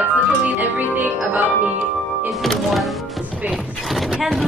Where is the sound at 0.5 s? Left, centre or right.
Right.